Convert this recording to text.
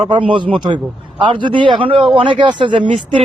তারপর মজবুত হইব। আর যদি এখন অনেকে আছে যে মিস্ত্রি।